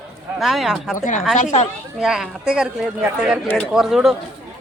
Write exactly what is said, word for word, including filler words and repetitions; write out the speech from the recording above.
నా అత్త- ఆంటీ, మీ అత్తయ్య గారికి లేదు, మీ అత్తయ్య గారికి లేదు కూర చూడు.